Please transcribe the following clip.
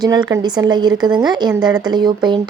Original கண்டிஷனில் இருக்குதுங்க. எந்த இடத்துலையும் பெயிண்ட்.